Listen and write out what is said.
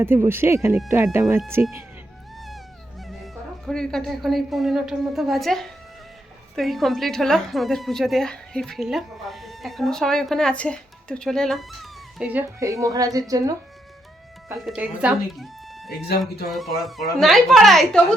সাথে বসে এখানে একটু আড্ডা মারছি। ঘড়ির কাঁটা এখন এই 8:45টার মতো বাজে। তো এই কমপ্লিট হলো আমাদের পুজো দেওয়া, এই ফিরলাম। এখনও সবাই ওখানে আছে, তো চলে এলাম। এই যে এই মহারাজের জন্য কালকে তো এক্সাম। এক্সাম কি তোমাদের পড়া নাই পড়াই, তবু।